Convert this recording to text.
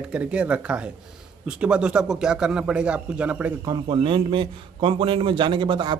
करके रखा है। उसके बाद दोस्तों आपको क्या करना पड़ेगा, आपको जाना पड़ेगा कंपोनेंट में। कंपोनेंट में जाने के बाद आप।